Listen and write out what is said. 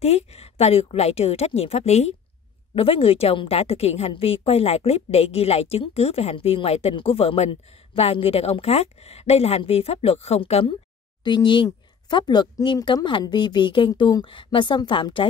Thiết và được loại trừ trách nhiệm pháp lý. Đối với người chồng đã thực hiện hành vi quay lại clip để ghi lại chứng cứ về hành vi ngoại tình của vợ mình và người đàn ông khác, đây là hành vi pháp luật không cấm. Tuy nhiên, pháp luật nghiêm cấm hành vi vì ghen tuông mà xâm phạm trái.